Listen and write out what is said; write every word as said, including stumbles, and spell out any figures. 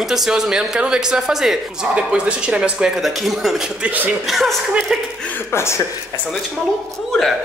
Muito ansioso mesmo, quero ver o que você vai fazer. Inclusive, depois, deixa eu tirar minhas cuecas daqui, mano, que eu deixei as cuecas. Mas essa noite é uma loucura.